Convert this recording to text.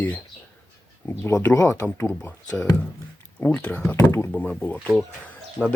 Була друга, там турбо. Це ультра, а то турбо має було. То на